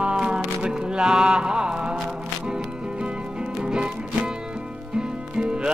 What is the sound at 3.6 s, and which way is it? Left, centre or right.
Music, right.